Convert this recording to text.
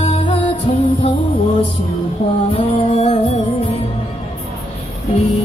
冲透我胸怀。